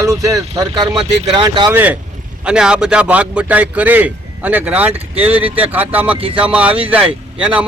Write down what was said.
ચાલુ છે. સરકારમાંથી ગ્રાન્ટ આવે અને આ બધા ભાગ બટાઈ કરી અને ગ્રાન્ટ કેવી રીતે ખાતામાં ખિસ્સામાં આવી જાય એના.